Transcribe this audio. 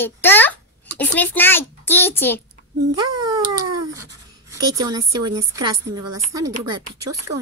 Да? И смешная Кэти. Да. Кэти у нас сегодня с красными волосами, другая прическа.